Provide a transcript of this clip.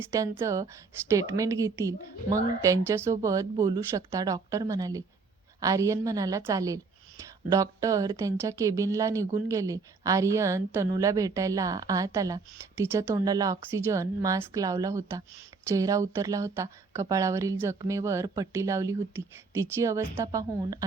त्यांचं स्टेटमेंट घेतील, मग त्यांच्यासोबत बोलू शकता, डॉक्टर म्हणाले. आर्यन म्हणाला, चालेल. डॉक्टर त्यांच्या केबिनला निघून गेले. आर्यन तनूला भेटायला आत आला. तिच्या तोंडाला ऑक्सिजन मास्क लावला होता. चेहरा उतरला होता. कपाळावरील जखमेवर पट्टी लावली होती. तिची अवस्था पाहून.